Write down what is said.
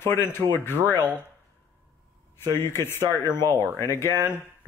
put into a drill so you could start your mower. And again,